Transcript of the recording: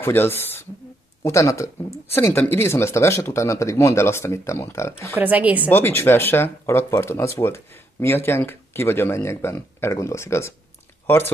Hogy az... Utána, szerintem idézem ezt a verset, utána pedig mondd el azt, amit te mondtál. Akkor az egészet. Babits verse a rakparton az volt: mi atyánk, ki vagy a mennyekben. Erre gondolsz, igaz?